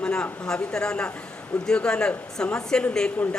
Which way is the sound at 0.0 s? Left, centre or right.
Centre.